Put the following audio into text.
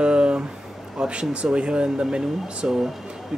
Options over here in the menu, so you